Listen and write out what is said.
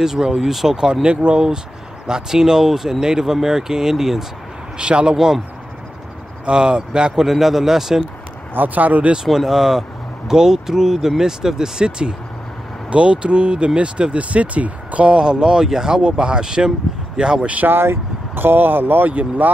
Israel, you so-called Negroes, Latinos, and Native American Indians. Shalom. Back with another lesson. I'll title this one, Go Through the Midst of the City. Go through the midst of the city. Call Halal Yahweh Bahashem, Yahweh Shai. Call Halal Yimla.